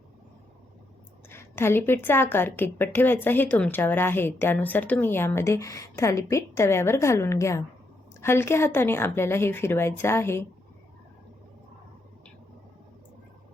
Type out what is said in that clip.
थालीपीठचा आकार कितपत ठेवायचा हे तुमच्यावर आहे, त्यानुसार तुम्ही यामध्ये थालीपीठ तव्यावर घालून घ्या. हलक्या हाताने आपल्याला हे फिरवायचं आहे.